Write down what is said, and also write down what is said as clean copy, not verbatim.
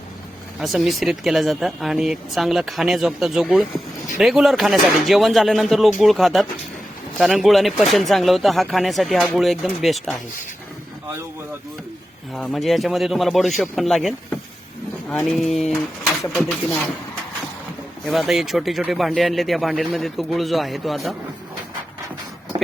असं मिश्रित केलं जातं आणि एक चांगलं खाण्याजोगता जो गुळ रेग्युलर खाण्यासाठी, जेवण झाल्यानंतर लोक गुळ खातात, कारण गुळाने पचन चांगलं होतं. हा खाण्यासाठी हा गुळ एकदम बेस्ट आहे. हा, म्हणजे याच्यामध्ये तुम्हाला बडीशेप पण लागेल आणि अशा पद्धतीनं आहे. हे बघा, आता हे छोटे छोटे भांडे आणले, त्या भांड्यांमध्ये तो गुळ जो आहे तो आता.